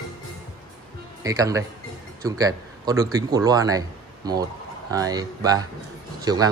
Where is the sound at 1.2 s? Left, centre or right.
Centre.